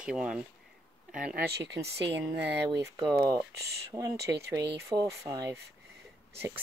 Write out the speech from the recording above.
One. And as you can see in there, we've got 1, 2, 3, 4, 5, 6,